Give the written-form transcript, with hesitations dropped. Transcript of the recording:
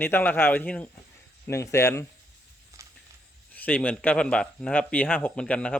นี้ตั้งราคาไว้ที่149,000 บาทนะครับ ปี56เหมือนกันนะครับ